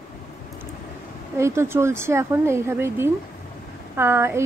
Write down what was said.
এই তো চলছে এখন এইভাবেই দিন। এই।